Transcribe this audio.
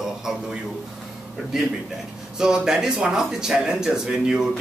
How do you deal with that? So that is one of the challenges when you